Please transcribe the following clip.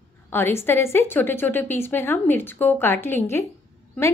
और इस तरह से छोटे छोटे पीस में हम मिर्च को काट लेंगे। मैंने।